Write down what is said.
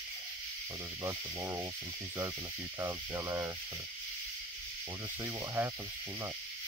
where there's a bunch of laurels, and she's opened a few times down there. So we'll just see what happens. She might